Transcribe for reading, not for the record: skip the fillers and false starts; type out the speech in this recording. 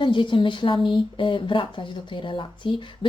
Będziecie myślami wracać do tej relacji.